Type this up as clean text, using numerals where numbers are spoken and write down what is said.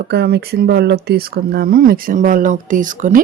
ఒక మిక్సింగ్ బౌల్లోకి తీసుకుందాము. మిక్సింగ్ బౌల్లోకి తీసుకుని.